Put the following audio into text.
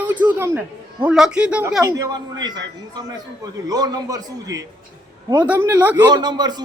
છું તમને, હું લખી દઉં કે લખી દેવાનું નહીં સાહેબ, હું તમને શું કહું છું, લો નંબર શું છે? હું તમને લખી લો નંબર શું?